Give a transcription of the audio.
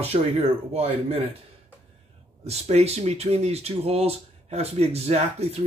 I'll show you here why in a minute. The spacing between these two holes has to be exactly 3.